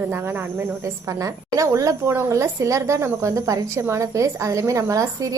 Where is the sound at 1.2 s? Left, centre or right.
Right.